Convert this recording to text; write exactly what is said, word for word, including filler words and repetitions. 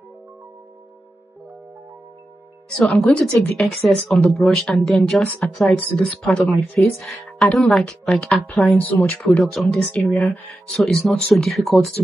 So I'm going to take the excess on the brush and then just apply it to this part of my face. I don't like like applying so much product on this area, so it's not so difficult to